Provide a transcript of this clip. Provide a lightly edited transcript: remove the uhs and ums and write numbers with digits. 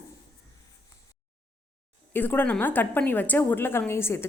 இது கூட நம்ம கட் பண்ணி வச்ச உருளைக்கிழங்கையும் சேர்த்து.